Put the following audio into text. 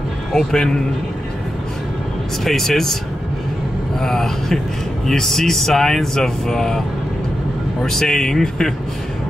Open spaces. You see signs of, or saying.